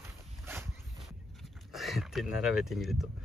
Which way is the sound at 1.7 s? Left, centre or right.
Centre.